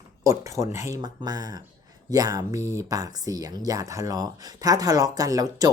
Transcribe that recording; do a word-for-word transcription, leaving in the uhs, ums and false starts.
อดทนให้มากๆ อย่ามีปากเสียง อย่าทะเลาะ ถ้าทะเลาะกันแล้วจบ